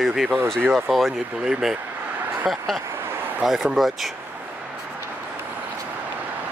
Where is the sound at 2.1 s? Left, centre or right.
Right.